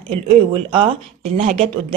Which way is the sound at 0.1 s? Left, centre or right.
Centre.